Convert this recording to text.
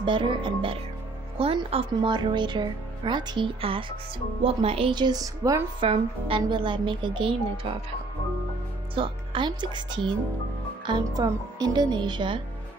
Better and better. One of my moderator, Ratih, asks what my age is, where I'm from, and will I make a game like Tower of Hell. So I'm 16, I'm from Indonesia.